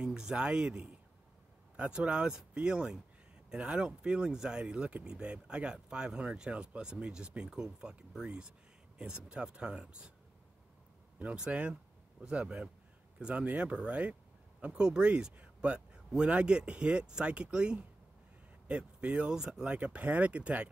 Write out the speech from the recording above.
Anxiety. That's what I was feeling. And I don't feel anxiety. Look at me, babe. I got 500 channels plus of me just being cool fucking breeze in some tough times. You know what I'm saying? What's up, babe? Because I'm the emperor, right? I'm cool breeze. But when I get hit psychically, it feels like a panic attack.